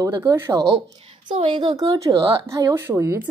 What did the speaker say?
的歌手。作为一个歌者，他有属于自。